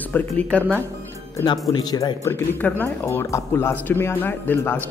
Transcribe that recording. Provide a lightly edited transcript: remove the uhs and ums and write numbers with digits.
इस पर क्लिक करना है। Then आपको नीचे राइट पर क्लिक करना है और आपको लास्ट में आना है। Then last.